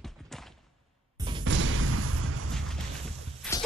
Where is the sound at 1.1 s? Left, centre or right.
Centre.